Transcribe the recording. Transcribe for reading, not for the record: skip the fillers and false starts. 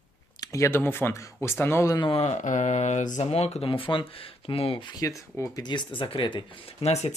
Є домофон. Установлено замок, домофон, тому вхід у під'їзд закритий. У нас є.